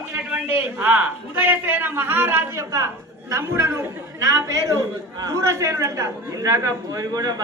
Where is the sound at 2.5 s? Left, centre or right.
Right.